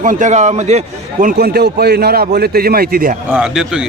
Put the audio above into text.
कोणत्या गावामध्ये कोणकोणत्या उपाययोजना राबवल्या त्याची माहिती द्या. हा, देतो की.